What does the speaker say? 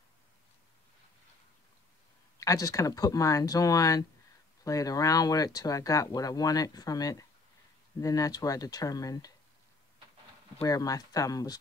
I just kind of put mine on, played around with it till I got what I wanted from it. And then that's where I determined where my thumb was.